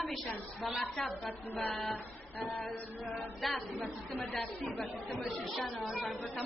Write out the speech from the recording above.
می‌شن به مکتب، به درس، به سیستم درسی، به سیستم شیشتن.